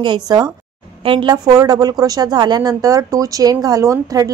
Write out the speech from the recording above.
घ्यायचं. एंडला 4 double crochet झाल्यानंतर 2 चेन घालून थ्रेड.